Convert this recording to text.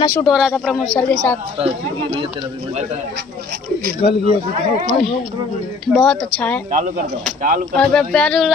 Shoot हो रहा था प्रमोद सर के साथ। बहुत अच्छा है। चालू कर दो, चालू। और प्यार।